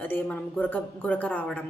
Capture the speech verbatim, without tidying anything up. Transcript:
అదే మనం గురక గురక రావడం.